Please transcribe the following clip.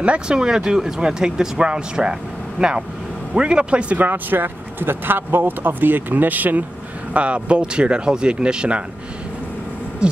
The next thing we're going to do is we're going to take this ground strap. Now, we're going to place the ground strap to the top bolt of the ignition bolt here that holds the ignition on.